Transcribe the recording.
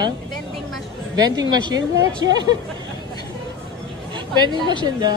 Vending machine. Vending machine? What? Vending machine daw.